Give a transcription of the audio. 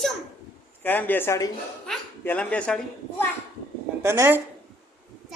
કયા બેસાડી? પેલા બેસાડી. અને તને?